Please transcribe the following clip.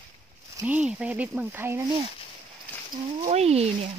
นี่แรดิชเมืองไทยนะเนี่ย โอ้ย เนี่ย